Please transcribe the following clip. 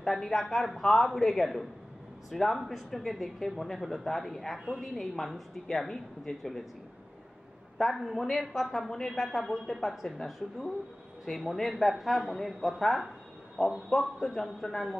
তার নিরাকার ভাব উড়ে গেল। শ্রীরামকৃষ্ণকে দেখে মনে হলো তার, এই এতদিন এই মানুষটিকে আমি খুঁজে চলেছি। তার মনের কথা, মনের ব্যথা বলতে পারছেন না, শুধু সেই মনের ব্যথা, মনের কথা অব্যক্ত যন্ত্রণার।